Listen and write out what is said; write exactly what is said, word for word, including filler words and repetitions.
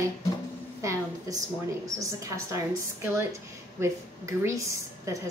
Found this morning. So this is a cast iron skillet with grease that has